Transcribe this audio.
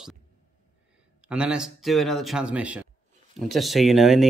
And then let's do another transmission. And just so you know, in the